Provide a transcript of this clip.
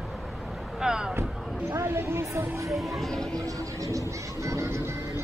Ah, let me.